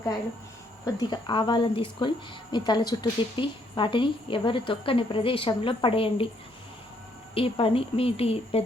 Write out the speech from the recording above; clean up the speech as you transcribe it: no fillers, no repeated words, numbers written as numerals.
కాయలు కొద్దిగా ఆవాలను తీసుకొని మీ తల చుట్టూ తిప్పి వాటిని ఎవరు తొక్కని ప్రదేశంలో పడేయండి. ఈ పని మీ ఇంటి పెద్ద.